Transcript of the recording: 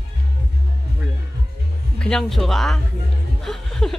몰라. 그냥 좋아?